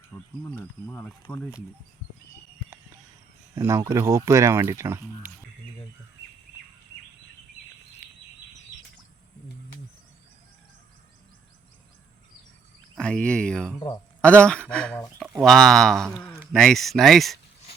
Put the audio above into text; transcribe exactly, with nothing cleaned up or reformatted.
കൊത്തുന്നുണ്ട്, ചുമ്മാ ഇളക്കിക്കൊണ്ടിരിക്കുന്നു. നമുക്കൊരു ഹോപ്പ് തരാൻ വേണ്ടിയിട്ടാണ്. അയ്യയ്യോ, അതാ, വാ, നൈസ് നൈസ്.